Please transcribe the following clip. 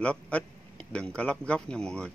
Lắp ít, đừng có lắp gốc nha mọi người.